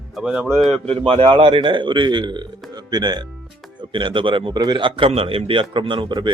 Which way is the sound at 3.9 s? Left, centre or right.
Right.